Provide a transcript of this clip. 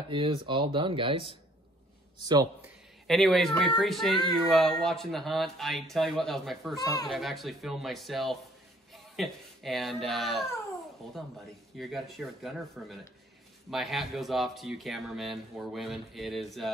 Is all done, guys. So anyways, we appreciate you watching the hunt. I tell you what, that was my first hunt that I've actually filmed myself. And hold on, buddy. You got to share with Gunnar for a minute. My hat goes off to you, cameramen or women. It is.